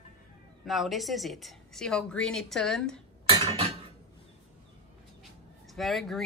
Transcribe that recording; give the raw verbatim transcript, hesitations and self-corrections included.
Now this is it. See how green it turned? It's very green.